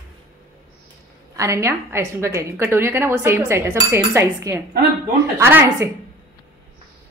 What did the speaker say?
Ananya ice cream का कह रही हूँ, कटोरियों का ना वो सेम सेट है, सब सेम साइज के हैं। आना ऐसे।